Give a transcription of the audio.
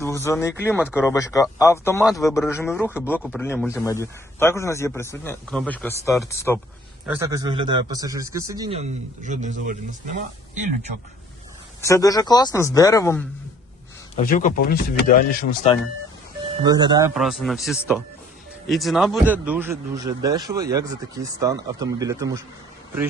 Двохзонний клімат, коробочка автомат, вибір режимів руху, блок управління мультимедіа. Також у нас є присутня кнопочка старт-стоп. Ось так ось виглядає пасажирське сидіння, жодних зауважень у нас нема. І лючок. Все дуже класно, з деревом. Автівка повністю в ідеальнішому стані. Виглядає просто на всі 100. І ціна буде дуже-дуже дешево, як за такий стан автомобіля. Тому ж.